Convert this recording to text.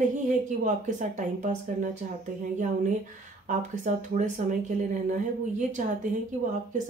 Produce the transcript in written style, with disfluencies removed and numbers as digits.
नहीं है कि वो आपके साथ टाइम पास करना चाहते हैं या उन्हें आपके साथ थोड़े समय के लिए रहना है, वो ये चाहते हैं कि वो आपके साथ।